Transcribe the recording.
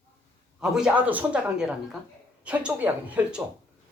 아버지 아들 손자 관계라니까. 혈족이야 그냥 혈족.